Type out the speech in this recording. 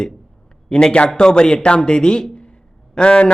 இன்னைக்கு அக்டோபர் 8ஆம் தேதி.